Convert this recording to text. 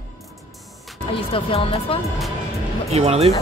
Are you still feeling this one? You want to leave?